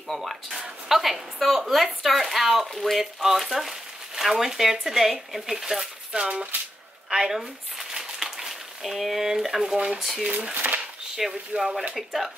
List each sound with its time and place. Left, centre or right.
0.1 s a woman's voice: centre
6.2 s speech: right
7.1 s a sound: centre
9.9 s a woman's voice: centre
10.5 s speech: right
11.1 s a woman's voice: centre